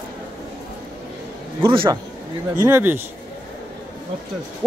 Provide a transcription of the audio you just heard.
Grusha 25. 30.